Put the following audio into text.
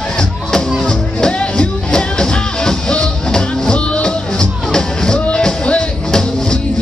Well, you can lock up my door, throw away the key.